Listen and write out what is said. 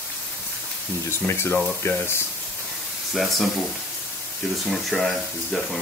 You just mix it all up, guys. It's that simple. Give this one a try. It's definitely